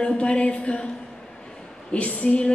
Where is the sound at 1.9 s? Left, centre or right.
Left.